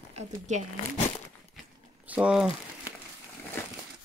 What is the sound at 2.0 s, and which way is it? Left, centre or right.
Speech, centre.